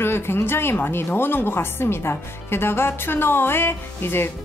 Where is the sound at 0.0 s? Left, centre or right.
Left.